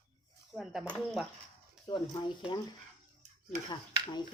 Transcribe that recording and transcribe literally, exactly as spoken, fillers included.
ส่วนตำบักหุ่งบ่ ส่วนหอยแข็ง นี่ค่ะ หอย